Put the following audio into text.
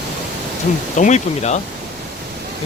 참 너무 이쁩니다.